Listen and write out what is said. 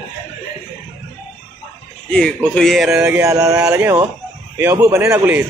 Ji, kusuye lagi ala lagi oh. Ya, bu, pane na kulit.